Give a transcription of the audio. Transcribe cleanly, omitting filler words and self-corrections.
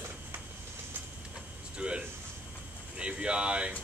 Let's do it an AVI.